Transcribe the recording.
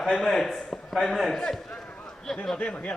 Хаймець, Хаймець. Один, один, Гена.